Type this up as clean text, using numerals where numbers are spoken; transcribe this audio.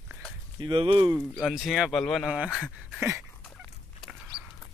Ibabu, an·chenga balwa nanga.